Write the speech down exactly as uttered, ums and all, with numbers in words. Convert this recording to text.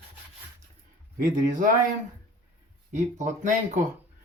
Відрізаємо і плотненько.